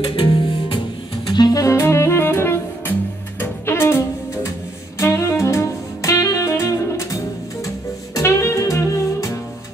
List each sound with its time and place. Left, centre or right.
0.1 s music: left
1.3 s saxophone: left
1.8 s music: left
4.9 s saxophone: left
7.6 s music: left